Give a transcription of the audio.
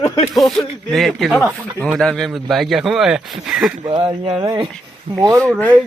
મેં કીધું હું તમે એમ ભાગ્યા શું આયા? બા અહીંયા નહીં, મોરું રહી.